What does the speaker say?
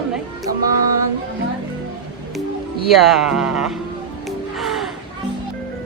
Come on. 이야.